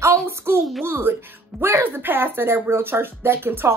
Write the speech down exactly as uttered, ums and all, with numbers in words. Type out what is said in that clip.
Old school wood. Where's the pastor of that real church that can talk?